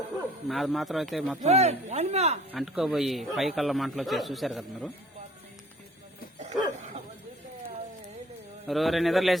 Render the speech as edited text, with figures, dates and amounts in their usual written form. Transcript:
నాది మాత్రం అయితే మొత్తం అంటుకోబోయి పై కళ్ళ మంటలు వచ్చేసి చూశారు కదా మీరు. నిద్రలేసి.